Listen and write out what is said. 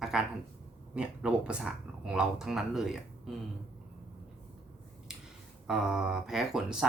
อาการเนี่ยระบบประสาทของเราทั้งนั้นเลยอ่ะ แพ้ขนสัตว์